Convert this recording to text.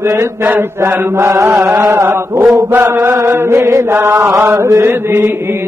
السماء طوبى للعبد.